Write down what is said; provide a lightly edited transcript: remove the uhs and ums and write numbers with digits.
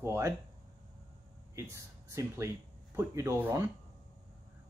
Required. It's simply put your door on.